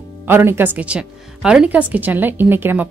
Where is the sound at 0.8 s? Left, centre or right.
Centre.